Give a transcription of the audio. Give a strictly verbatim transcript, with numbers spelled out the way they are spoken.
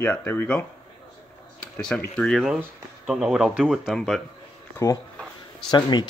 Yeah, there we go. They sent me three of those. Don't know what I'll do with them, but cool. Sent me